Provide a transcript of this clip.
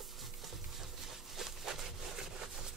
(no speech)